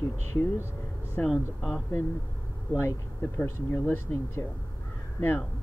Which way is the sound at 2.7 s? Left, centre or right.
Left.